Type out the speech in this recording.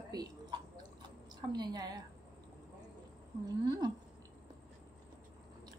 ปิ คำใหญ่ๆ อะ